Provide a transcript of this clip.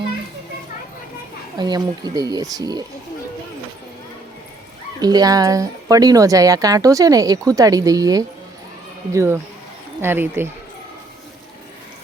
અહીંયા મૂકી દઈએ છીએ. એટલે આ પડી ન જાય. આ કાંટો છે ને એ ખૂતાડી દઈએ. જો, આ રીતે.